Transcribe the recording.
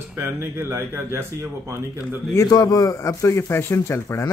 पहनने के लायक है, जैसे ही है वो पानी के अंदर। ये तो अब तो ये फैशन चल पड़ा ना।